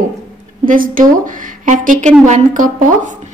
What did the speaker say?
This dough, I have taken 1 cup of.